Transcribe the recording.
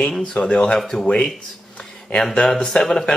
So they'll have to wait. And the Seven of